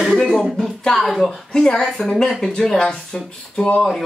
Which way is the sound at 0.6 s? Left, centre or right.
Centre.